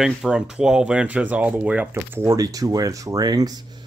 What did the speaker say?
From 12 inches all the way up to 42-inch rings.